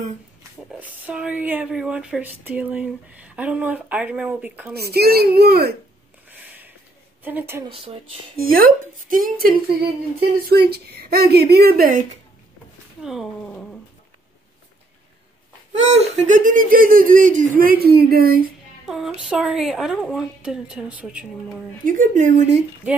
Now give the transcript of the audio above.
Sorry everyone for stealing. I don't know if Iron Man will be coming back. Stealing what? The Nintendo Switch. Yup, stealing Nintendo Switch. Okay, be right back. Oh. Oh, I got the Nintendo Switch. It's right here, guys. Oh, I'm sorry. I don't want the Nintendo Switch anymore. You can play with it. Yeah.